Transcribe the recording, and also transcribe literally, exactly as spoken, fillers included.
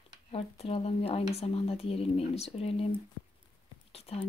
Arttıralım ve aynı zamanda diğer ilmeğimizi örelim. İki tane.